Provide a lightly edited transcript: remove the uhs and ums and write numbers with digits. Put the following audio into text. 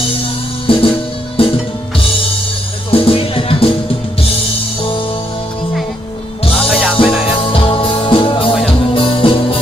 ขยะไปไหนอะ เอาขยะไป